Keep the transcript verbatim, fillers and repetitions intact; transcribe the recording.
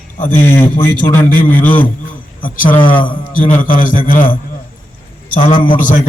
అది పోయి చూడండి మీరు. అక్షర జూనియర్ కాలేజ్ దగ్గర చాలా మోటార్ సైకిల్.